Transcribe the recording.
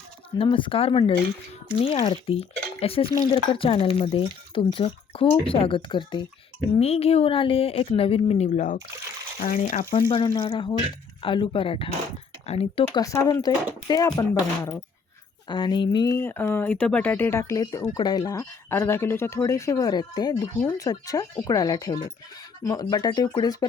नमस्कार मंडळी, मी आरती SS Mahendrakar चॅनलमध्ये तुमचं खूप स्वागत करते. मी घेऊन आले एक नवीन मिनी व्लॉग आणि आपण बनवणार आहोत आलू पराठा आणि तो कसा बनतोय ते आपण बघणार आहोत. आणि मी इथं बटाटे टाकलेत उकडायला, अर्धा किलोच्या थोडेसे वर आहेत, ते धुवून स्वच्छ उकडायला ठेवलेत. मग बटाटे उकडेसपर्यंत.